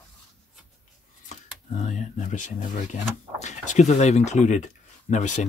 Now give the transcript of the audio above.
Oh yeah, Never Say Never Again. It's good that they've included Never Say